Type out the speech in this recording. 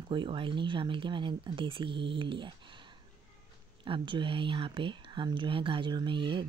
कोई ऑयल नहीं शामिल किया, मैंने देसी घी ही लिया है। अब जो है यहाँ पे हम जो है गाजरों में ये।